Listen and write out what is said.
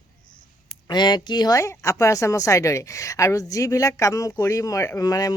কি হয়, আপাৰ আছামৰ ছাইডৰে। আৰু যিবিলাক কাম কৰি মানে।